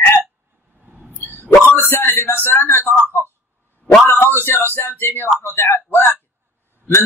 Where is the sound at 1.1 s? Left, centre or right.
Left.